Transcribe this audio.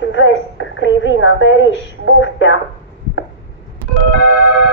Vest, Crivina, Periș, Buftea.